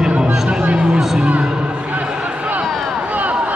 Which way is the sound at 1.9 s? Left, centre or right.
Right.